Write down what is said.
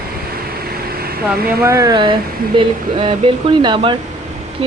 তো আমি আমার বেলকনি না, আমার।